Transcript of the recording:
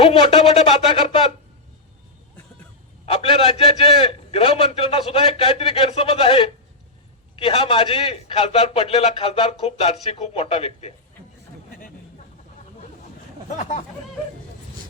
खूप मोठ्या मोठ्या बाता करतात. आपल्या राज्याचे गृहमंत्र्यांना सुद्धा एक काहीतरी गैरसमज आहे की हा माजी खासदार, पडलेला खासदार खूप धाडसी, खूप मोठा व्यक्ती आहे.